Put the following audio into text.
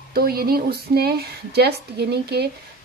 तो यानी उसने जस्ट यानी कि।